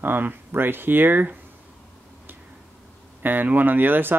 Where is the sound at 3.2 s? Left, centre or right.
Right.